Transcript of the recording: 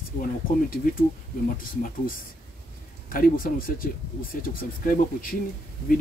Wanaocomment vitu vya matusi matusi. Karibu sana, usiache kusubscribe hapo chini.